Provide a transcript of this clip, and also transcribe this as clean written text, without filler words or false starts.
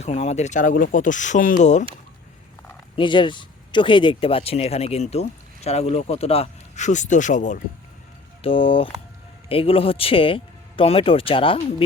দেখুন আমাদের চারাগুলো কত সুন্দর, নিজের চোখেই দেখতে পাচ্ছেন এখানে কিন্তু চারাগুলো কতটা সুস্থ সবল। তো এগুলো হচ্ছে টমেটোর চারা।